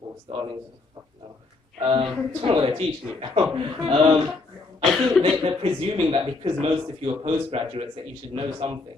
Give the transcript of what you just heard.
Or Starlings, fucking hell. I don't know what they're teaching you now. I think they're presuming that because most of you are postgraduates that you should know something.